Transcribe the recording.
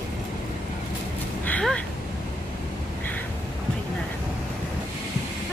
Ha? Okay na.